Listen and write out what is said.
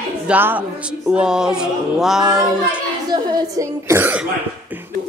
That was loud. Hurting. Right.